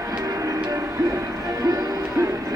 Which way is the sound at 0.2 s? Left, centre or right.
Right.